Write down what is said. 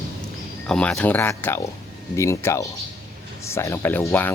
เอามาทั้งรากเก่า ดินเก่า ใส่ลงไปแล้ววาง